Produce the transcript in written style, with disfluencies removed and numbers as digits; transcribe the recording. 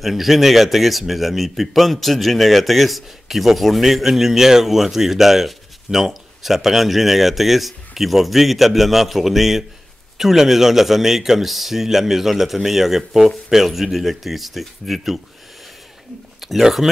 Une génératrice, mes amis, puis pas une petite génératrice qui va fournir une lumière ou un frigidaire. Non, ça prend une génératrice qui va véritablement fournir toute la maison de la famille comme si la maison de la famille n'aurait pas perdu d'électricité du tout. Le chemin